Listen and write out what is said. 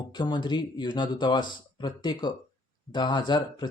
मुख्यमंत्री योजना दूतावास प्रत्येक 10,000.